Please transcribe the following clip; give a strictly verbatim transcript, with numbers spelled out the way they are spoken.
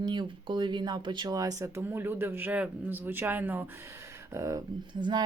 Днів, коли війна почалася, тому люди вже, звичайно, е, знають.